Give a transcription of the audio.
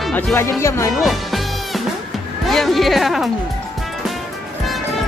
เอาชีวาเยี่ยมเยี่ยมหน่อยลูก เยี่ยมเยี่ยม。